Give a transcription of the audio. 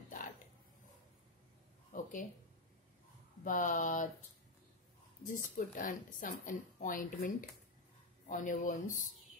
That. Okay, but just put on an ointment on your wounds.